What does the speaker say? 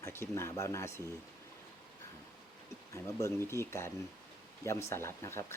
คลิปหน้าบ่าวนาสิ ให้มาเบิ่งวิธีการ ยำสลัดนะครับ